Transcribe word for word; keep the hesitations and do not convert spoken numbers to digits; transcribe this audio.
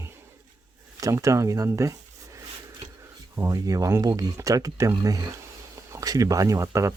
짱짱하긴 한데 어, 이게 왕복이 짧기 때문에 확실히 많이 왔다 갔다.